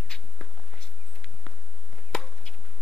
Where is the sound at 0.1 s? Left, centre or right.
Centre.